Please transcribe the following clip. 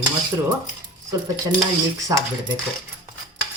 ಮೊಸರು ಸ್ವಲ್ಪ ಚೆನ್ನಾಗಿ ಮಿಕ್ಸ್ ಆಗಿಬಿಡಬೇಕು.